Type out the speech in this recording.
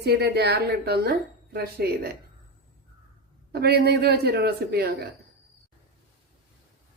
മിക്സിയുടെ ജാറിലിട്ടൊന്ന് ക്രഷ് ചെയ്ത്. അപ്പോൾ ഇന്ന് ഇത് വെച്ചൊരു റെസിപ്പി നോക്കാം.